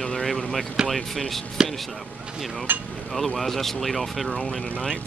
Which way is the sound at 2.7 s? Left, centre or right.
Right.